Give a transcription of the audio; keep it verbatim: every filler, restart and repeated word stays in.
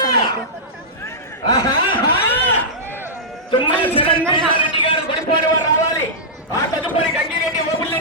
ఆహాహా! తుమ్మల చరణ్ రెడ్డి గారు గుడిపాడు వారు రావాలి. ఆ తదుపరి గంగిరెడ్డి ఓబుల్.